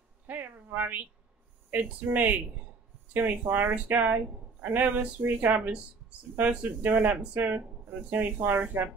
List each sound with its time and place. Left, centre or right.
0.3 s speech: right
6.8 s speech: right